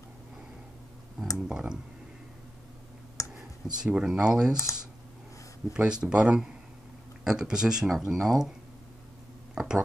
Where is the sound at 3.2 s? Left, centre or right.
Left.